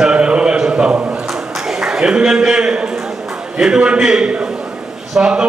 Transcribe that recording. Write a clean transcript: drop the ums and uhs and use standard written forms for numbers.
చాలా గర్వంగా చెప్తా ఉన్నా. ఎందుకంటే ఎటువంటి స్వార్థం.